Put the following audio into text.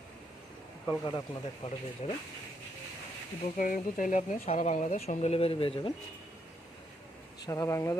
কলকাতা আপনার ব্যাক পার্টে পেয়ে যাবেন। এই বোরকাটা কিন্তু চাইলে আপনি সারা বাংলাদেশ হোম ডেলিভারি পেয়ে যাবেন, সারা বাংলাদেশ।